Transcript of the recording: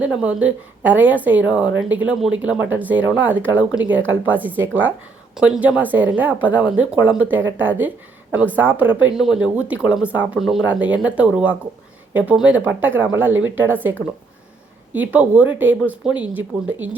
நம்ம வந்து நிறையா செய்கிறோம், 2 kilo 3 kilo mutton செய்கிறோன்னா அதுக்கு அளவுக்கு நீங்கள் கல்பாசி சேர்க்கலாம். கொஞ்சமாக சேருங்க, அப்போ தான் வந்து குழம்பு திகட்டாது. நமக்கு சாப்பிட்றப்ப இன்னும் கொஞ்சம் ஊற்றி குழம்பு சாப்பிட்ணுங்கிற அந்த எண்ணத்தை உருவாக்கும். எப்போவுமே இந்த பட்டை கிராம்பெல்லாம் லிமிட்டடாக சேர்க்கணும். இப்போ 1 டேபிள் ஸ்பூன் இஞ்சி பூண்டு. இஞ்சி.